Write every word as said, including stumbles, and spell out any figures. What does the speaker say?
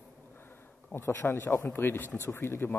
Und wahrscheinlich auch in Predigten zu viele gemacht.